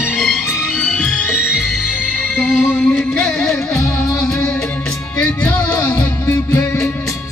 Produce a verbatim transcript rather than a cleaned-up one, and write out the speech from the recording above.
कौन कहता है कि चाहत पे।